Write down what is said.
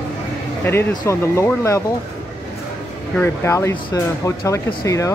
And it is on the lower level here at Bally's Hotel and Casino.